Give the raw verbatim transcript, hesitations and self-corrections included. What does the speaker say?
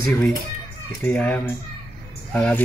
हुई, इसलिए आया मैं। और अभी।